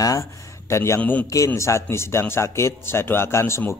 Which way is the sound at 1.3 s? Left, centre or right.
Left.